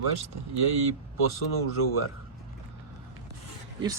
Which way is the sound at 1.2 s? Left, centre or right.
Left.